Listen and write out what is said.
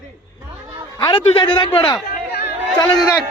আরে তুই যাইতে থাক বেটা, চালাতে থাক।